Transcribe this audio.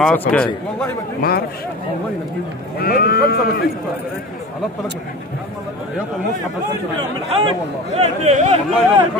كام؟ والله ما أعرفش. والله بالخمسة ما تنفع، على الطلاق ما تنفع. يا المصحف بالخمسة. لا والله، والله لو.